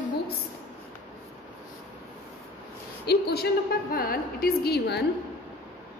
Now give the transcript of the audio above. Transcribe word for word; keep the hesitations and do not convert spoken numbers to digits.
Books. In question number one, it is given.